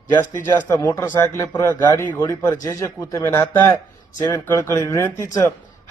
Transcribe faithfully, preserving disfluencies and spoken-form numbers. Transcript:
जास्तीत जास्त मोटरसायकल पर, गाडी घोडी पर जे जे कुतमे नाताय सेवन कळकळी विनंतीच.